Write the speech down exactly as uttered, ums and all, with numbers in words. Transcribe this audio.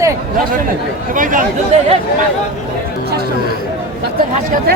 বাচ্চা ঘাস খাচ্ছে।